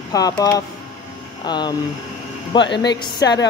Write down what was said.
Pop off. But it makes setup.